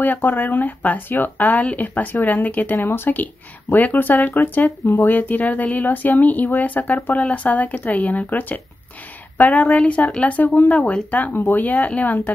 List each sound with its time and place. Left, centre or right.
0.0 s speech: left